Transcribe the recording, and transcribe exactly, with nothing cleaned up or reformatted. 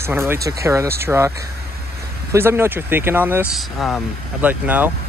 Someone really took care of this truck. Please let me know what you're thinking on this. Um, I'd like to know.